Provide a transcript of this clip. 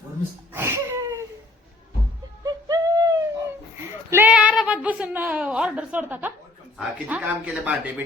लय आरामात बसून ऑर्डर सोडता का? हा, किती काम केलं, भांडे.